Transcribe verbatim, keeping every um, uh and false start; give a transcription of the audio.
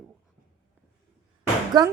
Ganga.